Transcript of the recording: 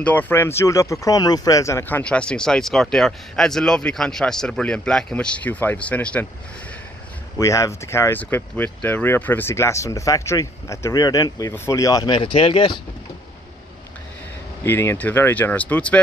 Door frames jeweled up with chrome roof rails and a contrasting side skirt there adds a lovely contrast to the brilliant black in which the Q5 is finished in. We have the car is equipped with the rear privacy glass from the factory. At the rear then we have a fully automated tailgate leading into a very generous boot space.